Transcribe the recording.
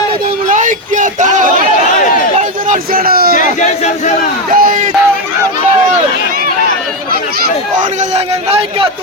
ఐక్యత! జై జనసేన! జై జనసేన! జై పవన్ కళ్యాణ్ గారి నాయకత్వం.